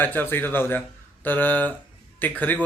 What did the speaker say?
आचारसंहिता जाऊ द्या, तर ते खरी.